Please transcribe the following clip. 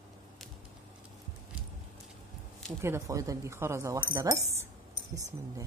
وكده فاضل لي خرزة واحدة بس. بسم الله.